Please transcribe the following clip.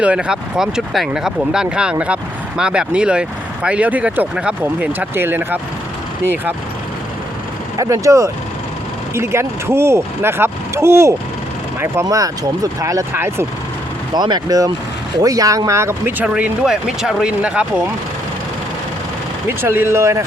เลยนะครับ พร้อมชุดแต่งนะครับ ผมด้านข้างนะครับ มาแบบนี้เลยไฟเลี้ยวที่กระจกนะครับ ผมเห็นชัดเจนเลยนะครับ นี่ครับ Adventure Elegant 2 นะครับ 2 หมายความว่าโฉมสุดท้ายและท้ายสุดล้อแม็กเดิม โอ้ยยางมากับมิชลินด้วยมิชลินนะครับผม มิชลินเลยนะ